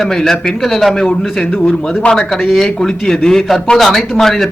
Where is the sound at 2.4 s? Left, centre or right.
Centre.